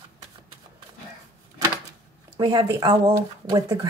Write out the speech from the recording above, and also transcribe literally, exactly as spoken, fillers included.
We have the owl with the